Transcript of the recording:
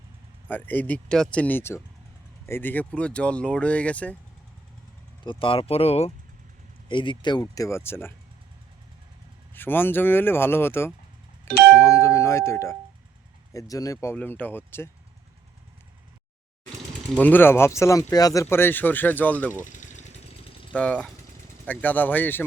আর এই দিকটা হচ্ছে নিচু, এই দিকে পুরো জল লোড হয়ে গেছে, তো তারপরেও এই দিকটা উঠতে পারছে না। সমান জমি হলে ভালো হতো, কিন্তু সমান জমি নয় তো এটা, এর জন্যই প্রবলেমটা হচ্ছে। বন্ধুরা, ভাবছিলাম পেঁয়াজের পরে এই সরষে জল দেবো, তা এক দাদা ভাই এসে।